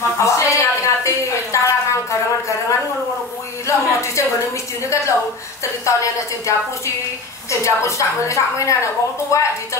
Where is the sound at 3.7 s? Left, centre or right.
Left.